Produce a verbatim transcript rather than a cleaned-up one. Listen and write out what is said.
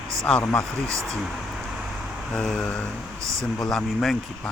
Z Arma Christi, z symbolami męki.